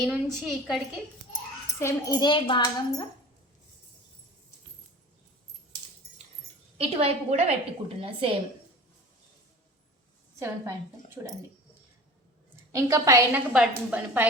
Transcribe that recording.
ఈ నుంచి ఇక్కడికి సేమ్ ఇదే భాగంగా ఇటువైపు కూడా పెట్టుకుంటున్నా సేమ్ 7.5 చూడండి. ఇంకా పైన.